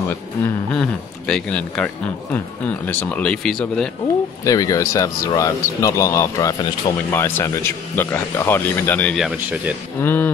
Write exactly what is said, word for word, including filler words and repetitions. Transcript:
With mm-hmm, bacon and curry. Mm, mm, mm. And there's some leafies over there. Ooh. There we go, Sabs has arrived. Not long after I finished filming my sandwich. Look, I have hardly even done any damage to it yet. Mm.